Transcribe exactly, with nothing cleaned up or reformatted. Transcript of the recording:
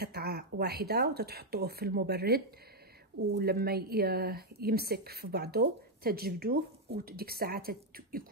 قطعة واحدة وتتحطوه في المبرد، ولما يمسك في بعضه تجبدوه، وديك الساعة.